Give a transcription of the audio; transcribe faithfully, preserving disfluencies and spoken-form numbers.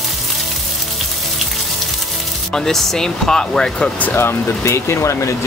On this same pot where I cooked um, the bacon, what I'm gonna do